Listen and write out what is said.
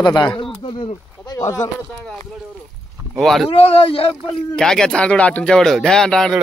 తాత. క్యాకే చాడు అటు ఉంచేవాడు జయ అంటాడు.